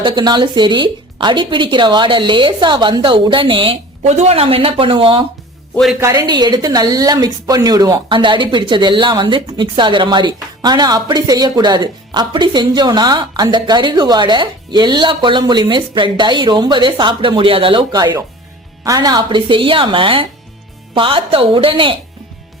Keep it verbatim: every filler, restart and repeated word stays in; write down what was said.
வதக்குனாலும் சரி, அடி பிடிக்கிற வாடை லேசா வந்த உடனே பொதுவா நம்ம என்ன பண்ணுவோம், ஒரு கரண்டி எடுத்து நல்லா மிக்ஸ் பண்ணி விடுவோம், அந்த அடி பிடிச்சது எல்லாம் வந்து மிக்ஸ் ஆகுற மாதிரி. ஆனா அப்படி செய்யக்கூடாது. அப்படி செஞ்சோம்னா அந்த கருகு வாடை எல்லா குழம்புலையுமே ஸ்ப்ரெட் ஆகி ரொம்பவே சாப்பிட முடியாத அளவுக்கு ஆயிரும். ஆனா அப்படி செய்யாம பார்த்த உடனே.